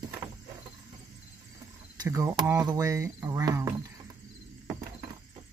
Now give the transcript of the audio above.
to go all the way around.